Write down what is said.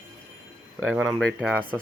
তো এখন আমরা এটা আস্তে।